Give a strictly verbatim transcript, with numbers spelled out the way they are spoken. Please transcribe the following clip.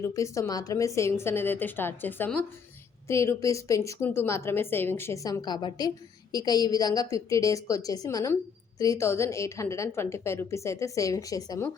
రూపీస్తో మాత్రమే సేవింగ్స్ అనేది అయితే స్టార్ట్ చేసాము. త్రీ రూపీస్ పెంచుకుంటూ మాత్రమే సేవింగ్స్ చేసాం కాబట్టి ఇక ఈ విధంగా ఫిఫ్టీ డేస్కి వచ్చేసి మనం three thousand eight hundred and twenty five rupees అయితే సేవింగ్స్ చేసాము.